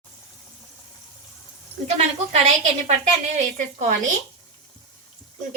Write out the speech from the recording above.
ఇంకా మనకు కడాయికి ఎన్ని పడితే అన్నీ వేసేసుకోవాలి.